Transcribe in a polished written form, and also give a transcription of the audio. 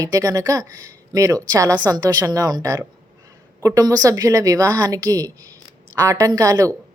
అయితే కనుక మీరు చాలా సంతోషంగా ఉంటారు. కుటుంబ సభ్యుల వివాహానికి ఆటంకాలు.